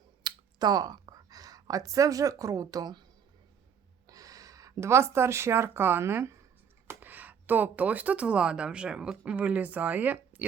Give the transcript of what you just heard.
Так, а це вже круто. Два старші аркани. Тобто, ось тут влада вже вилізає. І